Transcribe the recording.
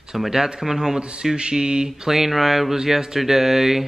So my dad's coming home with the sushi. Plane ride was yesterday.